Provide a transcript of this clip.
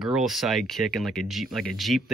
Girl sidekick and like a Jeep.